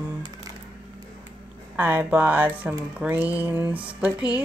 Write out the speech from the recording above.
I bought some green split peas.